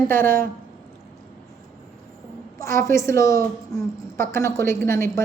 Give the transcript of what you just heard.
అంటారా, ఆఫీసులో పక్కన కొలీగ్ నన్ను ఇబ్బంది.